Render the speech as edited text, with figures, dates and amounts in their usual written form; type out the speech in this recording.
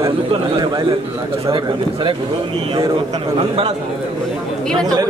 ನೀವೇ.